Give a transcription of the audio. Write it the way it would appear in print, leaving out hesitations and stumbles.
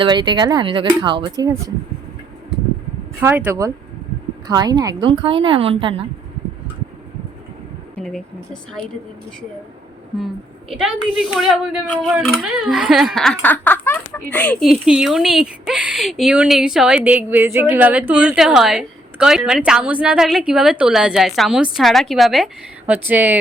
বাড়িতে গেলে আমি তোকে খাওয়াবো, ঠিক আছে? খাওয়াই তো বল, খাওয়াই না, একদম খাওয়াই না এমনটা না। এখানে দেখ, এখানে দেখ। সাইডে দিয়ে মিশে যাবে। হুম। এটাও দিদি করে আঙুল দিয়ে আমি over. Unique unique, সবাই দেখবে যে কিভাবে তুলতে হয়। মানে চামচ না থাকলে কিভাবে তোলা যায়, চামচ ছাড়া কিভাবে হচ্ছে।